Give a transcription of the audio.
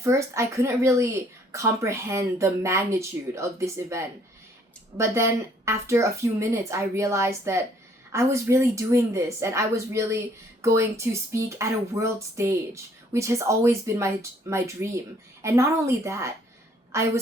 First, I couldn't really comprehend the magnitude of this event. But then after a few minutes, I realized that I was really doing this and I was really going to speak at a world stage, which has always been my dream. And not only that, I was